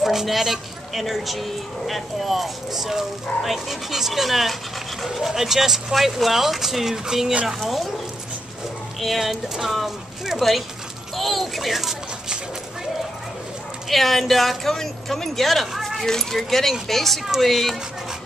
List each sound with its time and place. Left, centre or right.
0.0 s speech: centre
9.0 s speech: centre
13.8 s speech: centre